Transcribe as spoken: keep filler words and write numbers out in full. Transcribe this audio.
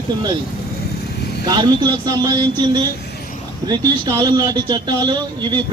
ఉన్నది. కార్మికులకు సంబంధించింది బ్రిటిష్ కాలం నాటి చట్టాలు ఇవి.